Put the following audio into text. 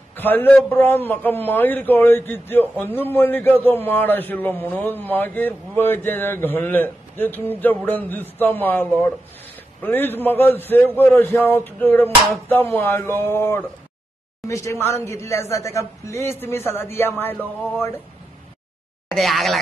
खाल्ले उपरांत म्हाका मागीर कळ्ळें की त्यो अन्नमल्लिकाचो माड आशिल्लो म्हणून. मागीर पळय तें घडलें तें तुमच्या फुड्यान दिसता माय लॉर्ड. प्लीज म्हाका सेव कर अशें हांव तुजे कडेन मागता माय लॉर्ड. मिस्टेक मानून घेतलेली आसा, ताका प्लीज तुमी सजा दिया माय लॉर्ड. आग.